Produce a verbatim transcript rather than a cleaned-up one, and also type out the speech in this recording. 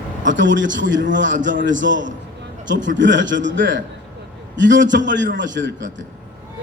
아까 보니까 자꾸 일어나라 앉아라 해서 좀 불편해 하셨는데 이거는 정말 일어나셔야 될 것 같아요.